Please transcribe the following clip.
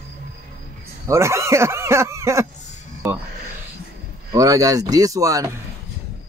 All right. All right, guys, this one.